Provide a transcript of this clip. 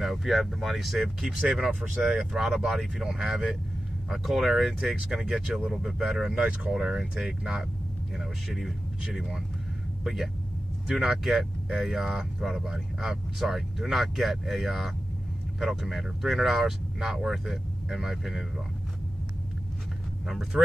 If you have the money, keep saving up for, say, a throttle body if you don't have it. A cold air intake's going to get you a little bit better. A nice cold air intake, not, you know, a shitty, shitty one. But yeah, do not get a throttle body. Sorry, do not get a pedal commander. $300, not worth it, in my opinion at all. Number three.